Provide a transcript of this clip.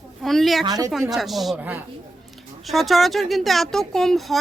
Only 150। হ্যাঁ। সচরাচর কিন্তু এত কম হয়।